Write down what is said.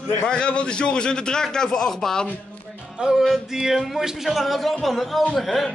Maar wat is Joris en de Draak nou voor achtbaan? Oh, die mooie speciale grote achtbaan. Oh, hè?